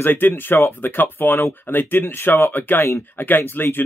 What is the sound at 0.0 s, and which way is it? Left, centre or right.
Speech, left.